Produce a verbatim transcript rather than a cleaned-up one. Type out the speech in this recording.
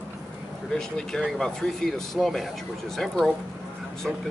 Traditionally carrying about three feet of slow match, which is hemp rope soaked in.